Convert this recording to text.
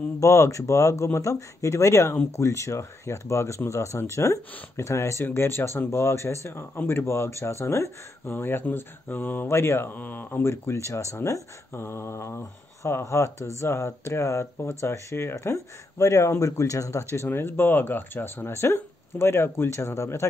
باغ چھُ، باغ گوٚو مطلب ییٚتہِ واریاہ یِم کُلۍ چھِ یَتھ باغَس منٛز آسان چھِ۔ یِتھ کٔنۍ اَسہِ گَرِ چھِ آسان باغ چھِ اَسہِ، اَمبٕرۍ باغ چھِ آسان، یَتھ منٛز واریاہ اَمبٕرۍ کُلۍ چھِ آسان، 100، 200، 300، 50، 60، واریاہ اَمبٕرۍ کُلۍ چھِ آسان، تَتھ چھِ أسۍ وَنان أسۍ باغ اَکھ چھِ آسان اَسہِ، واریاہ کُلۍ چھِ آسان تَتھ منٛز۔ یِتھَے۔